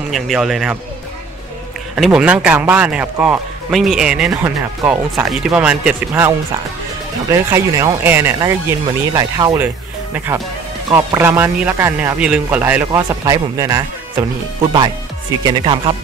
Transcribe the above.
อย่างเดียวเลยนะครับ อันนี้ผมนั่งกลางบ้านนะครับ ก็ไม่มีแอร์แน่นอนนะครับ ก็องศาอยู่ที่ประมาณ 75 องศาครับแล้วใครอยู่ในห้องแอร์เนี่ยน่าจะเย็นกว่านี้หลายเท่าเลยนะครับ ก็ประมาณนี้แล้วกันนะครับ อย่าลืมกดไลค์แล้วก็ subscribe ผมด้วยนะสวัสดี goodbye see you again next time ครับ.